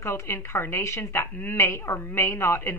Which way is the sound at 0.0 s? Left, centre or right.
Left.